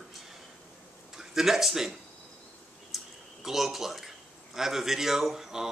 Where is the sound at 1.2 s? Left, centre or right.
Centre.